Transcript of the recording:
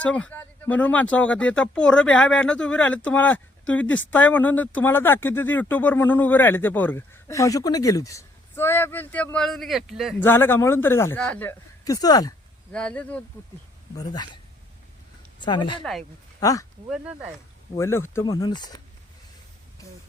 म्हणून माणसं बघा ते आता पोरं बिहा बिहानच उभे राहिले. तुम्हाला तुम्ही दिसताय म्हणून तुम्हाला दाखवते ते युट्यूबवर म्हणून उभे राहिले ते पोरग. मावशी, कुणी गेली होतीस? सोयाबीन ते मळून घेतलं. झालं का मळून तरी झालं? झालं. किस्त झालं? झालं दोन पुती. बरं झालं, चांगलं. वलं नाही. हा. वलं नाही. वलं होतं म्हणूनच.